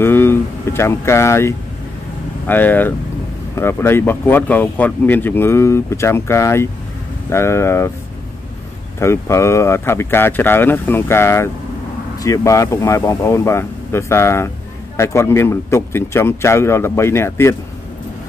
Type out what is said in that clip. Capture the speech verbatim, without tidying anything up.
ឺប្រចាំកាយ ហើយប្តីរបស់គាត់ក៏គាត់មានជំងឺប្រចាំកាយដែលត្រូវប្រើថវិកាច្រើនណាក្នុងការព្យាបាលពុកម៉ែបងប្អូន បាទ ដោយសារហើយគាត់មានបន្ទុកចិញ្ចឹមចៅដល់តែបីនាក់ទៀត។